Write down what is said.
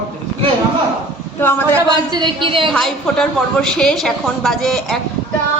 তো আমাদের এখন বাজছে দেখি রে। ভাই ফোটার পর্ব শেষ, এখন বাজে 1টা।